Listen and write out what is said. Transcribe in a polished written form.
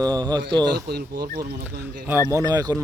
হয়তো কদিন পর পর মনে করেন যে হ্যাঁ, মনে হয় এখন।